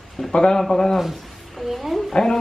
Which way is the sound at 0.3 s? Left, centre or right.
Left.